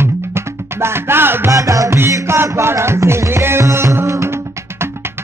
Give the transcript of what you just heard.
Bàtà ò gbọ́dọ̀ fi kọ́kọ́rọ́ ṣeré o.